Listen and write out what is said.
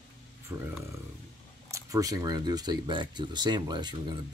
First thing we're going to do is take it back to the sandblaster. We're going to